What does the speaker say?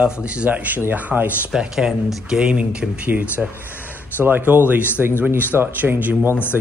This is actually a high spec end gaming computer. So like all these things, when you start changing one thing,